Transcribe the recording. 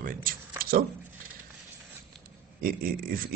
So if